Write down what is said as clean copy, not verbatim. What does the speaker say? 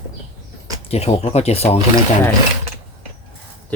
76แล้วก็72ใช่ไหมอาจารย์ ใช่